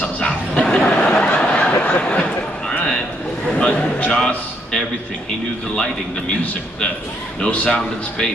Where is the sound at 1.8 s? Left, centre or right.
Left.